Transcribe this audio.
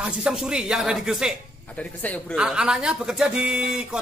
Haji Samsuri yang ada di Gresik. Ada di Gresik ya, Bro. Ya? Anaknya bekerja di